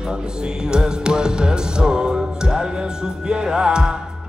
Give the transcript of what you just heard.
Amanecí después del sol, si alguien supiera.